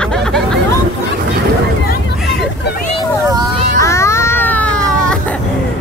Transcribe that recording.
Ah.